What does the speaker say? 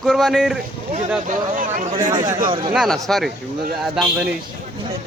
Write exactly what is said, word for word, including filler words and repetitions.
কোরবানির না না সরি, দাম জানিস।